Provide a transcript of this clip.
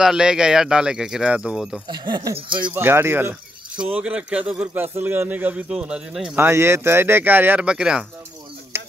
ले गए यार डाले का किराया तो वो तो कोई बात गाड़ी वाला। शौक रखा है तो फिर पैसे लगाने का भी तो होना चाहिए नहीं। हाँ ये तो है यार बकरियां।